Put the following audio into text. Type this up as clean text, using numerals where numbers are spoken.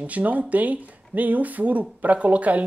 A gente não tem nenhum furo para colocar ele.